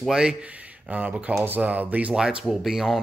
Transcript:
way because these lights will be on.